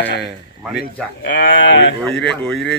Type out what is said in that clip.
Manager. Oyere.